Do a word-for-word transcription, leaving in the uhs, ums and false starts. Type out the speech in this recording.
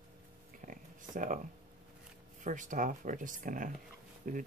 Okay, so first off, we're just gonna glue